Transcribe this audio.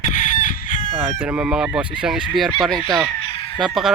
Ito naman mga boss, isang SBR pa rin ito. Napaka